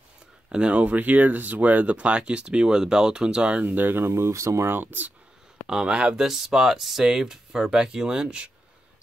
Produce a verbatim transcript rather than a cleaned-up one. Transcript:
And then over here, this is where the plaque used to be, where the Bella Twins are, and they're gonna move somewhere else. Um, I have this spot saved for Becky Lynch.